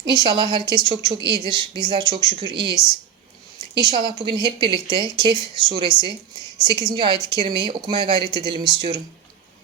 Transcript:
İnşallah herkes çok çok iyidir. Bizler çok şükür iyiyiz. İnşallah bugün hep birlikte Kehf suresi 8. ayet-i kerimeyi okumaya gayret edelim istiyorum.